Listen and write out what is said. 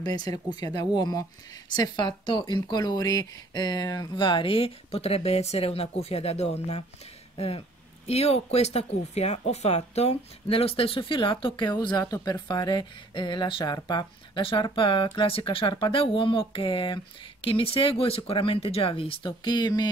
Essere cuffia da uomo, se fatto in colori vari potrebbe essere una cuffia da donna. Io questa cuffia ho fatto nello stesso filato che ho usato per fare la sciarpa classica sciarpa da uomo che chi mi segue sicuramente già ha visto, chi mi